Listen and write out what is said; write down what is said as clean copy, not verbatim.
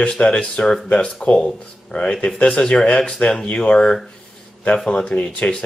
Dish that is served best cold, right? If this is your ex, then you are definitely chasing.